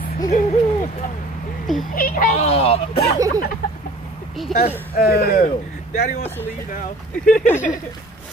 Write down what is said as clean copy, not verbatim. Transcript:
Oh. FL. Daddy wants to leave now.